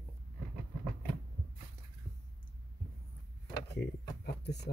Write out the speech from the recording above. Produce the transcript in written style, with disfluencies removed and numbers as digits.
Okay, pack this.